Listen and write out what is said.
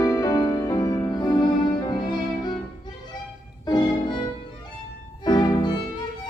(no speech)